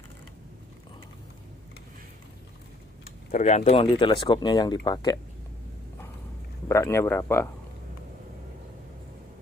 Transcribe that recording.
Tergantung nanti teleskopnya yang dipakai beratnya berapa.